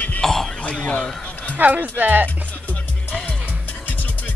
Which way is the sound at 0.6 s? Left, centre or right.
Left.